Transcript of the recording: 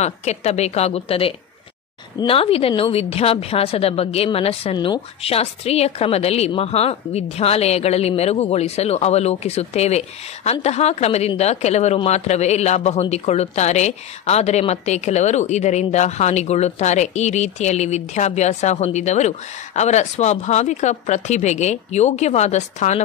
ಕೆತ್ತಬೇಕಾಗುತ್ತದೆ. ನಾವಿದನ್ನು ವಿದ್ಯಾಭ್ಯಾಸದ ಬಗ್ಗೆ ಮನಸ್ಸನ್ನು ಶಾಸ್ತ್ರೀಯ ಕ್ರಮದಲ್ಲಿ ಮಹಾವಿದ್ಯಾಲಯಗಳಲ್ಲಿ ಮೆರುಗುಗೊಳಿಸಲು ಅವಲೋಕಿಸುತ್ತೇವೆ. ಅಂತಹ ಕ್ರಮದಿಂದ ಕೆಲವರು ಮಾತ್ರವೇ ಲಾಭ ಹೊಂದಿಕೊಳ್ಳುತ್ತಾರೆ, ಆದರೆ ಮತ್ತೆ ಕೆಲವರು ಇದರಿಂದ ಹಾನಿಗೊಳ್ಳುತ್ತಾರೆ. ಈ ರೀತಿಯಲ್ಲಿ ವಿದ್ಯಾಭ್ಯಾಸ ಹೊಂದಿದವರು ಅವರ ಸ್ವಾಭಾವಿಕ ಪ್ರತಿಭೆಗೆ ಯೋಗ್ಯವಾದ ಸ್ಥಾನ.